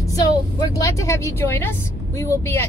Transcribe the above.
So we're glad to have you join us. We will be at